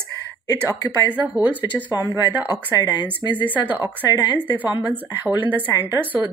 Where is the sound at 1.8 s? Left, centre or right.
Right.